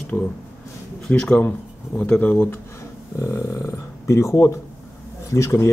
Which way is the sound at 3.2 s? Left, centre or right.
Left.